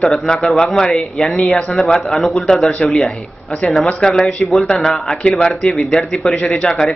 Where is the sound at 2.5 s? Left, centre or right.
Centre.